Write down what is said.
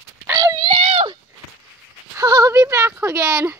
Oh no! I'll be back again.